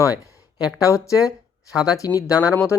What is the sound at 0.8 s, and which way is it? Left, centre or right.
Speech, left.